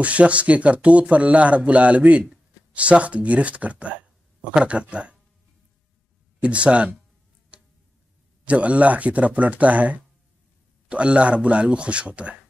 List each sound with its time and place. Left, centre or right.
0.0 s speech: right
6.4 s speech: right
7.5 s tick-tock: right
8.5 s speech: right